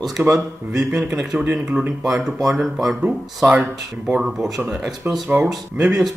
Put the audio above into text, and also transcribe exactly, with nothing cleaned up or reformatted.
उसके बाद V P N connectivity including point to point and point to site, important portion है। Express routes may be।